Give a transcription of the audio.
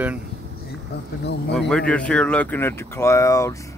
Ain't pumping no money. Well, we're just here looking at the clouds.